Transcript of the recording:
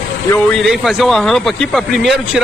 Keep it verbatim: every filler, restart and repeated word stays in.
Eu irei fazer uma rampa aqui para primeiro tirar.